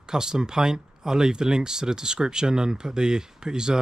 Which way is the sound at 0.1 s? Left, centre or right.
Centre.